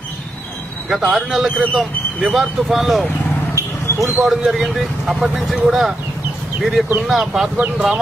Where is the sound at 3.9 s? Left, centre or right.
Left.